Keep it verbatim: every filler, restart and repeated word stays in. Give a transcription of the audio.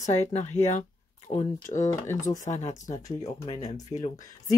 Zeit nachher. Und äh, insofern hat es natürlich auch meine Empfehlung. Sie